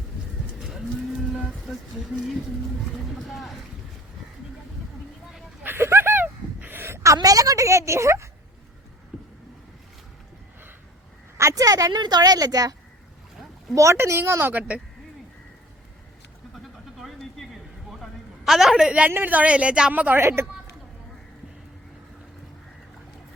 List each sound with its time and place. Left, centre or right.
1.3 s vehicle: centre
1.7 s speech: centre
3.2 s boat: centre
5.6 s a sound: right
7.2 s a woman's voice: right
9.1 s vehicle: centre
11.3 s a woman's voice: right
13.7 s speech: right
17.0 s a sound: centre
19.0 s speech: right
20.2 s speech: right